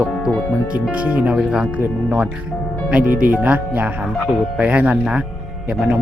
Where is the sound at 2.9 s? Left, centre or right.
Centre.